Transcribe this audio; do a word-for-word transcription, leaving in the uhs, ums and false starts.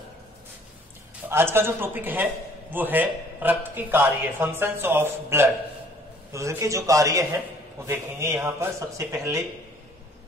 तो आज का जो टॉपिक है वो है रक्त के कार्य, functions of blood. रुधिर के जो कार्य हैं वो देखेंगे यहाँ पर। सबसे पहले।